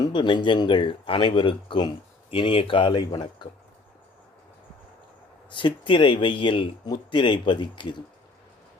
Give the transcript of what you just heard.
அன்பு நெஞ்சங்கள் அனைவருக்கும் இனிய காலை வணக்கம். சித்திரை வெயில் முத்திரை பதிக்குது.